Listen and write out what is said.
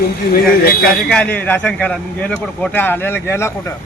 एक तारीख आली राशन खाला, मग गेलं कुठं? कोठं आलेला गेला कुठं?